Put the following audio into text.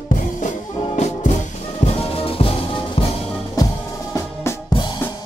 (no speech)